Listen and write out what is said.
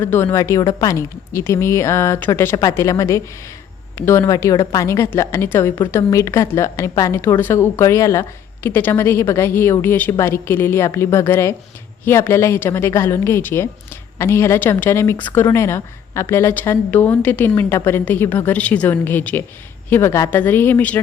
2 वाटी एवढं पाणी. इथे मी छोट्याशा पातेल्यामध्ये 2 वाटी एवढं पाणी घातलं आणि चवीपुरतं मीठ घातलं आणि पाणी थोडंसं उकळी आला की त्याच्यामध्ये हे बघा, ही एवढी अशी बारीक केलेली आपली भगर आहे, ही आपल्याला ह्याच्यामध्ये घालून घ्यायची आहे. आणि ह्याला चमच्याने मिक्स करून आहे ना आपल्याला छान 2 ते 3 मिनटापर्यंत ही भगर शिजवून घ्यायची आहे. हे बघा, आता जरी हे मिश्रण